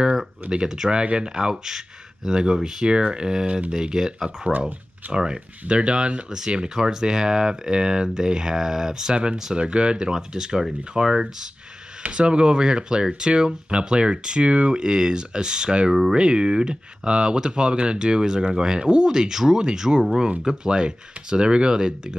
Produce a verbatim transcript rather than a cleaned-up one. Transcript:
They get the dragon. Ouch. And then they go over here and they get a crow. All right, they're done. Let's see how many cards they have. And they have seven, so they're good. They don't have to discard any cards. So I'm gonna go over here to player two. Now player two is a screwed. Uh, what they're probably gonna do is they're gonna go ahead and, ooh, they drew and they drew a rune. Good play. So there we go. They, they're